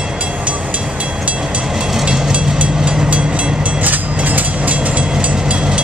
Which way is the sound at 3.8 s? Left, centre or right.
Right.